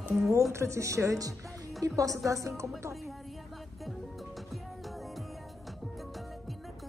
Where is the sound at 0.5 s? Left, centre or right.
Right.